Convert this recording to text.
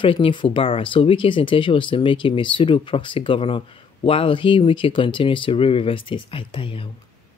Threatening Fubara. So Wike's intention was to make him a pseudo-proxy governor while he, Wike, continues to rule Rivers State. I tire.